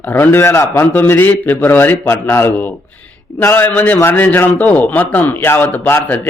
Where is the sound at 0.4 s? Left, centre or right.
Left.